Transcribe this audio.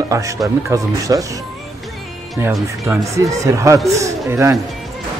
Aşklarını kazımışlar. Ne yazmış bir tanesi? Serhat Eren.